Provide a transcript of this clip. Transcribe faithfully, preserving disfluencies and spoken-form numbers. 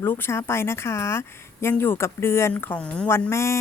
ลูกช้าไปนะคะ ยังอยู่กับเดือนของวันแม่